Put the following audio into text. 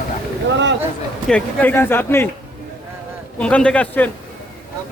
কে কে কিনছে? আপনি কোনখান থেকে আসছেন?